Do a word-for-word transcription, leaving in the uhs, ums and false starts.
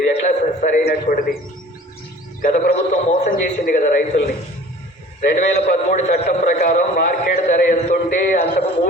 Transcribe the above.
ఇది ఎట్లా స- సరైనటువంటిది? గత ప్రభుత్వం మోసం చేసింది కదా రైతుల్ని. రెండు వేల పదమూడు చట్టం ప్రకారం మార్కెట్ ధర ఎంత ఉంటే అంతకు మూడు.